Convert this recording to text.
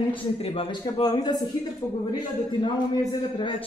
Nič ni treba. Veš kaj, bova midva se hitro pogovorila, da ti ne bomo mi vzele preveč.